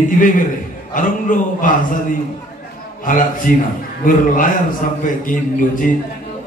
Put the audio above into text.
Ibebere, adong do bahasa ni halak Cina, berlayar sampai ke Indochina.